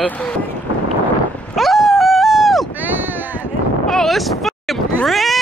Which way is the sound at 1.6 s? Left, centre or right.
Centre.